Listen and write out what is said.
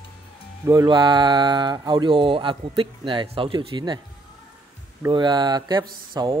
Đôi loa audio acoustic này 6 triệu 9 này. Đôi kép 6.